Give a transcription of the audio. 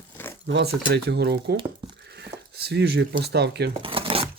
23-го року. Свіжі поставки.